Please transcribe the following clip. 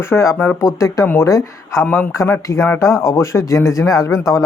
অবশ্যই আপনারা প্রত্যেকটা মোড়ে হাম্মামখানার ঠিকানাটা অবশ্যই জেনে জেনে আসবেন, তাহলে।